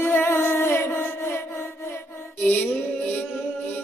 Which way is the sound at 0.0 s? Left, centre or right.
Left.